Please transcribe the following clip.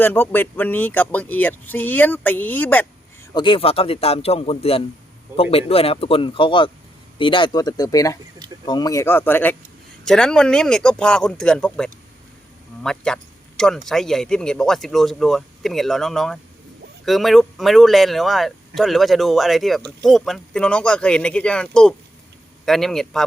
ตือนพกเบ็ดวันนี้กับบังเอียดเซียนตีเบ็ดโอเคฝากครับติดตามช่องคนเตือนพกเบ็ดด้วยนะครับ ทุกคนเขาก็ตีได้ตัวเติบๆไปนะของบังเอียดก็ตัวเล็กๆฉะนั้นวันนี้บังเอียดก็พาคนเตือนพกเบ็ด มาจัดช่อนไซส์ใหญ่ที่บังเอียดบอกว่า10โล10โลที่บังเอียดรอน้องๆนะ คือไม่รู้เลนหรือว่าช่อนหรือว่าจะดูอะไรที่แบบมันตูบมันที่น้องๆก็เคยเห็นในคลิปใช่ไหมมันตูบ แต่อันนี้บังเอียดพา